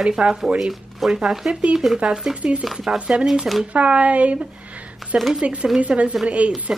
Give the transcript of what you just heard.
35, 40, 45, 50, 55, 60, 65, 70, 75, 76, 77, 78,